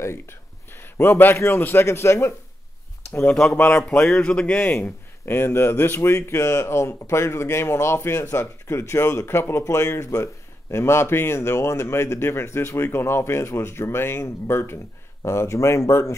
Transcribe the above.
8. Well, back here on the second segment, we're going to talk about our players of the game. And this week on players of the game on offense, I could have chose a couple of players, but in my opinion, the one that made the difference this week on offense was Jermaine Burton. Jermaine Burton.